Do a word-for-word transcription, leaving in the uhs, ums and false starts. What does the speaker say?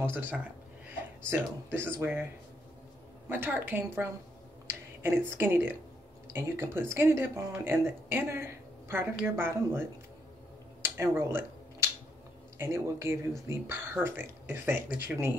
Most of the time. So this is where my Tarte came from, and it's Skinny Dip. And you can put Skinny Dip on in the inner part of your bottom lip and roll it, and it will give you the perfect effect that you need.